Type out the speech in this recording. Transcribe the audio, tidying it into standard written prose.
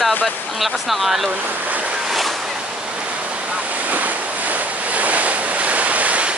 Dapat ang lakas ng alon.